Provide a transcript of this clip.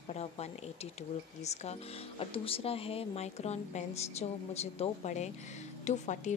पड़ा 182 रुपीज़ का। और दूसरा है माइक्रॉन पेन्स जो मुझे दो पड़े 240।